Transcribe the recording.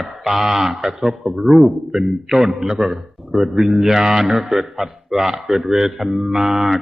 ตากระทบกับรูปเป็นต้นแล้วก็เกิดวิญญาณก็เกิดผัสสะเกิดเวทนา